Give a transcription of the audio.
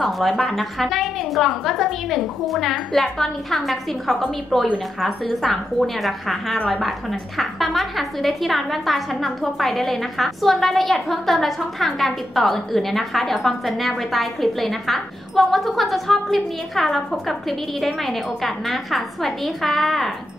200 บาทนะคะ ใน 1 กล่องก็จะมี 1 คู่นะ และตอนนี้ทาง Maxim เขาก็มีโปรอยู่นะคะ ซื้อ 3 คู่เนี่ยราคา 500 บาทเท่านั้นค่ะ สามารถหาซื้อได้ที่ร้านแว่นตาชั้นนำทั่วไปได้เลยนะคะ ส่วนรายละเอียดเพิ่มเติมและช่องทางการติดต่ออื่นๆเนี่ยนะคะ เดี๋ยวฟอร์มจะแนบไว้ใต้คลิปเลยนะคะ หวังว่าทุกคนจะชอบคลิปนี้ค่ะ แล้วพบกับคลิปดีๆได้ใหม่ในโอกาสหน้าค่ะ สวัสดีค่ะ